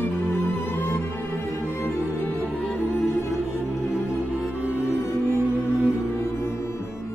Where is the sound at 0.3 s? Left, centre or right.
Left.